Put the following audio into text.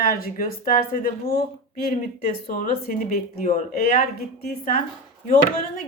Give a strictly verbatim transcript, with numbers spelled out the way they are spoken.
Enerji gösterse de bu bir müddet sonra seni bekliyor. Eğer gittiysen yollarını